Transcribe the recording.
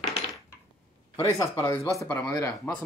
Fresas para desbaste para madera, más o